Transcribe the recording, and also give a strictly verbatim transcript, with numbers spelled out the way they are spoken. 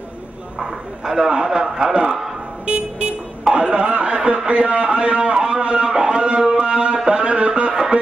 هلا هلا هلا. على أسف يا يا عالم حلال ما تلبس.